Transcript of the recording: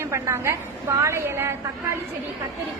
பண்ணாங்க. வாழை இலை, தக்காளி செடி, கத்திரிக்காய்.